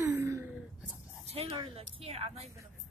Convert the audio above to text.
Taylor, look here. I'm not even gonna.